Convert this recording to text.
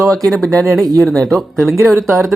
പിന്നാലെയാണ് ഈ ഒരു നേട്ടം. തെലുങ്കിലെ ഒരു താരത്തിന്.